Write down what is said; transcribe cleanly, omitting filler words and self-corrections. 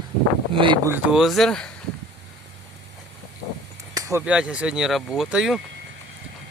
Мій бульдозер. Опять я сьогодні работаю.